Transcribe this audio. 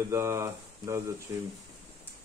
Da nazočnim.